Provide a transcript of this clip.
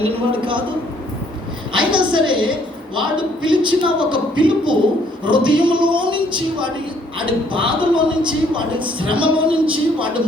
వాడు కాదు. అయినా సరే వాడు పిలిచిన ఒక పిలుపు హృదయంలో నుంచి, వాడి బాధలో నుంచి, వాడి శ్రమలో నుంచి, వాడి